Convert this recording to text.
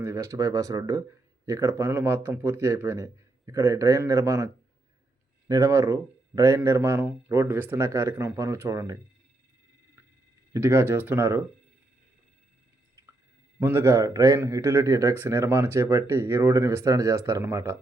West bypass road. ఇక్కడ పనులు మొత్తం పూర్తి అయిపోయినాయి. ఇక్కడ డ్రైన్ నిర్మాణం, నిడమర్రు డ్రైన్ నిర్మాణం, రోడ్డు విస్తరణ కార్యక్రమం పనులు చూడండి, ఇటుగా చేస్తున్నారు. ముందుగా drain utility drugs నిర్మాణం చేపట్టి ఈ రోడ్డుని విస్తరణ చేస్తారన్నమాట.